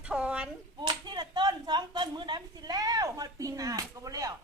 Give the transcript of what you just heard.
ถอน ปลูกทีละต้นสองต้น มื้อใดมันสิแล้ว ฮอดปีหน้ามันก็บ่แล้ว